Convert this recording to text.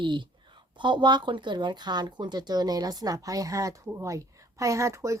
เพราะว่าคนเกิดวันอังคารคุณจะเจอในลักษณะไพ่ห้าถ้วยไพ่ห้าถ้วย